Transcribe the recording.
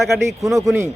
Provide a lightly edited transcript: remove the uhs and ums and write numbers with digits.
কাটাকাটি, খুনোখুনি।